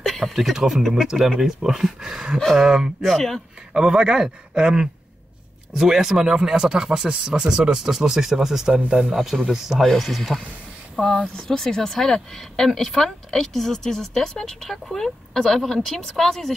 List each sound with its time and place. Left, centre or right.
0.0 s a sound: centre
0.3 s speech: centre
3.0 s speech: centre
3.7 s speech: centre
11.3 s speech: centre